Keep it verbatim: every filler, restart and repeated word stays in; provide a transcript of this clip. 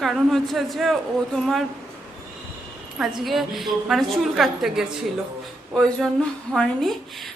কারণ হচ্ছে যে ও তোমার আজকে মানে চুল কাটতে গেছিল, ওই জন্য হয়নি।